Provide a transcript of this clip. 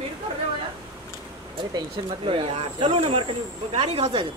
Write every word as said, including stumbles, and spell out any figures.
अरे टेंशन मत लो यार। चलो ना मार्केट गाड़ी घास।